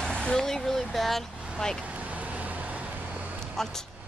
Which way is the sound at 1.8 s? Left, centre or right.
Right.